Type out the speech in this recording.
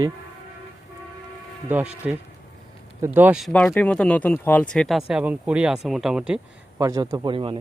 10টি, তো 10-12টির মতো নতুন ফল সেট আছে এবং কুড়ি আছে মোটামুটি পর্যাপ্ত পরিমাণে।